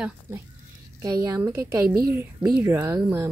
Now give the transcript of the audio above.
Này, cây mấy cái cây bí rợ mà.